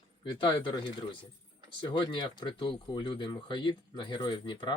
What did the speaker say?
Вітаю, дорогі друзі! Сьогодні я в притулку у Люди Мухоїд на Героїв Дніпра.